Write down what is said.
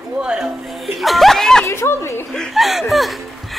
What up, baby? Oh, you told me.